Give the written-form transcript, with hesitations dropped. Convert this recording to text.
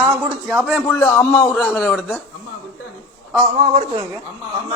நான் குடிச்சேன். அப்ப என் புள்ள அம்மா விடுறாங்களே ஒருத்த. அம்மா வருத்துவாங்க.